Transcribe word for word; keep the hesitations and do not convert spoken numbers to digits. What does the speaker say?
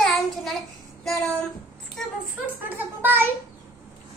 சொன்னாலே நான் ஃப்ரூட்ஸ் மட்டும் சாப்பிடுவேன். பாய்.